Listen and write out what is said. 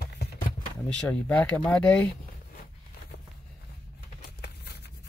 Let me show you back in my day.